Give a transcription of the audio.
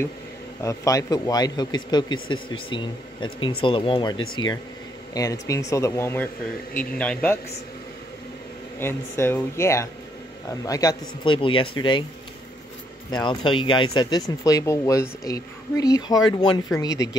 A 5-foot wide Hocus Pocus Sister Scene that's being sold at Walmart this year, and it's being sold at Walmart for 89 bucks. And so yeah, I got this inflatable yesterday. Now I'll tell you guys that this inflatable was a pretty hard one for me to get.